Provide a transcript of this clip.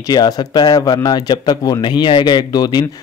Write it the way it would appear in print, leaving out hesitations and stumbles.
नीचे आ सकता है, वरना जब तक वो नहीं आएगा 1-2 दिन।